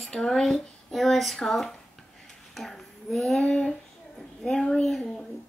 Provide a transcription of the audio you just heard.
Story. It was called The Very, Very Hungry.